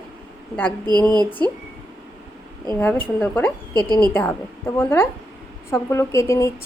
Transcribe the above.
দাগ দিয়ে নিয়েছি। এইভাবে সুন্দর করে কেটে নিতে হবে। তো বন্ধুরা, সবগুলো কেটে নিচ্ছি।